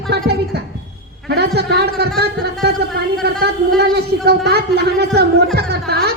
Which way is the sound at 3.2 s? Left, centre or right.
Right.